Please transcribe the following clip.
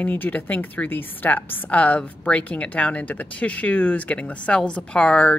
I need you to think through these steps of breaking it down into the tissues, getting the cells apart,